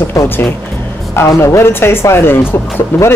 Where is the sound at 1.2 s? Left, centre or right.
Left.